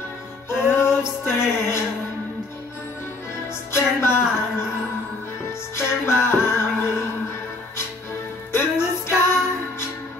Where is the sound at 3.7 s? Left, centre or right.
Left.